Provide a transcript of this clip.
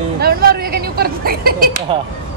Round मारूया का नाही परत?